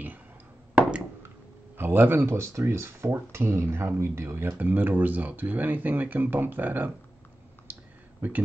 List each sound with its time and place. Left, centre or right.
0.8 s a sound: right
1.8 s speech: right
4.6 s speech: right
8.2 s speech: right